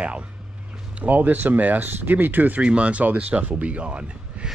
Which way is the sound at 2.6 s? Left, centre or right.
Right.